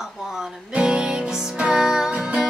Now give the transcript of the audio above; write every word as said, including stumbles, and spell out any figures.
I wanna make you smile.